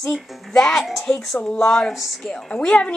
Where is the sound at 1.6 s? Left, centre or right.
Centre.